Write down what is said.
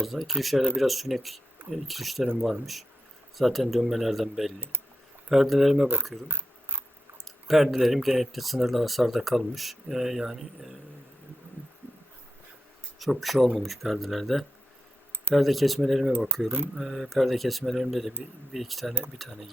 Kirişlerde biraz sünek kirişlerim varmış. Zaten dönmelerden belli. Perdelerime bakıyorum. Perdelerim genellikle sınırlı hasarda kalmış. Yani çok bir şey olmamış perdelerde. Perde kesmelerime bakıyorum. Perde kesmelerimde de bir iki tane, bir tane.